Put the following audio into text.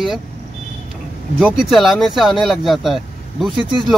जो कि चलाने से आने लग जाता है। दूसरी चीज।